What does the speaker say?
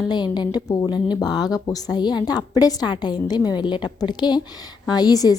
ఏంటంటే పువ్వులన్నీ బాగా పూస్తాయి. అంటే అప్పుడే స్టార్ట్ అయింది మేము వెళ్ళేటప్పటికే ఈ సీజన్.